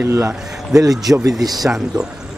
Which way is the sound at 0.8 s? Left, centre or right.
Right.